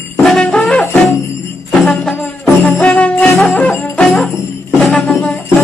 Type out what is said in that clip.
(no speech)